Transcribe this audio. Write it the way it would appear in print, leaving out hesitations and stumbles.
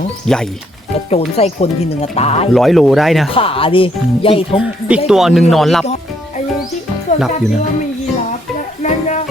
ใหญ่ กระโจนใส่คนทีหนึ่งอะตาย 100 โลได้นะ ขาดิใหญ่ทม อีกตัวหนึ่งนอนหลับ ไอ้ที่ส่วน หลับอยู่นะ สัตว์ที่ว่ามียีราฟและนั่นก็